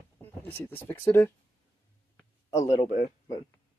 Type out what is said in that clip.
You see this fixed it? A little bit, but.